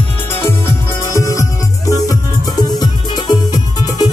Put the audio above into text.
(no speech)